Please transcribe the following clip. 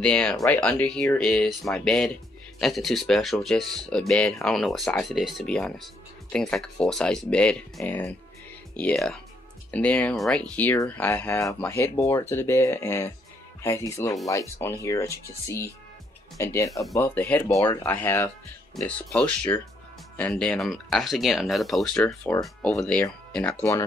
Then right under here is my bed. Nothing too special, just a bed. I don't know what size it is, to be honest. I think it's like a full-size bed, and yeah. And then right here I have my headboard to the bed, and has these little lights on here, as you can see. And then above the headboard I have this poster, and then I'm actually getting another poster for over there in that corner.